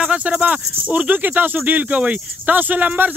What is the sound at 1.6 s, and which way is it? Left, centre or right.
Speech, right.